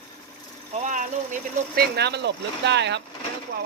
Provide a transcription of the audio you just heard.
เพราะว่าลูกนี้เป็นลูกซิ่งนะมันหลบลึกได้ครับไม่ต้องกลัว